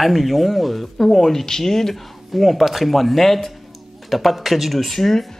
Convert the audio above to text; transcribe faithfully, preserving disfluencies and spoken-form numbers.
Un million, euh, ou en liquide, ou en patrimoine net, tu n'as pas de crédit dessus.